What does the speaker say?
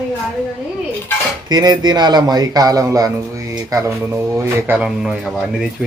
కాదు కానీ. తినేది తినాలమ్మా ఈ కాలంలో. నువ్వు ఏ కాలంలో, నువ్వు ఏ కాలంలో అవన్నీ తెచ్చి.